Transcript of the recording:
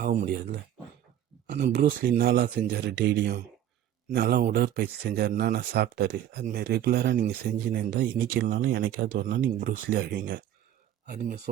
ஆக முடியாதுல்ல. ஆனால் ப்ரூஸ்லி என்னலாம் செஞ்சார்? டெய்லியும் நல்லா உடற்பயிற்சி செஞ்சார், என்னென்ன சாப்பிட்டாரு? அதுமாரி ரெகுலராக நீங்கள் செஞ்சுன்னு இருந்தால் இன்றைக்கி இல்லைனாலும் என்னைக்காவது ஒரு நாள் நீங்கள் ப்ரூஸ்லி ஆகிடுவீங்க. அதுமாரி.